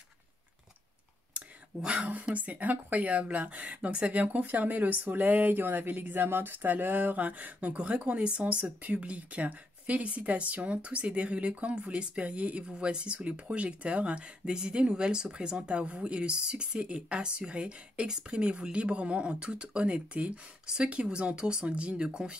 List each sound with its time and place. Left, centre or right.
1.8 s speech: centre